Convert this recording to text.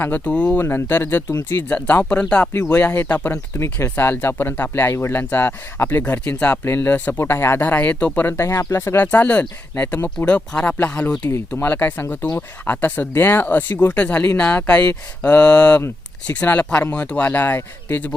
सांगतो, नंतर जर तुमची जापर्यंत आपली वय आहे तापर्यंत तुम्ही खेळसाल, जापर्यंत आपल्या आईवडिलांचा, आपले घरच्यांचा आपल्याला सपोर्ट आहे, आधार आहे, तोपर्यंत हे आपला सगळा चालल. नाही तर मग पुढं फार आपला हाल होतील. तुम्हाला काय सांगतो, आता सध्या अशी गोष्ट झाली ना, काय शिक्षणाला फार महत्त्व आलं आहे तेच.